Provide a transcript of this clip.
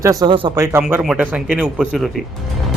सह सफाई कामगार मोठ्या संख्येने उपस्थित होते.